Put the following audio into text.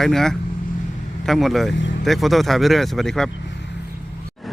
เหนือ ทั้งหมดเลย Take Photo ถ่ายไปเรื่อยสวัสดีครับ